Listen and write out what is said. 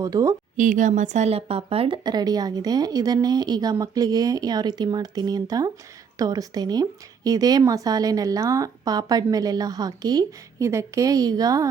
ಈಗ ಮಸಾಲ ಪಾಪಡ್ ರೆಡಿಯಾಗಿದೆ. ಇದನ್ನೇ ಈಗ ಮಕ್ಕಳಿಗೆ ಯಾವ ರೀತಿ ಮಾಡ್ತೀನಿ ಅಂತ ತೋರಿಸ್ತೀನಿ. ಇದೇ ಮಸಾಲೆನೆಲ್ಲ ಪಾಪಡ್ ಮೇಲೆಲ್ಲ ಹಾಕಿ ಇದಕ್ಕೆ ಈಗ.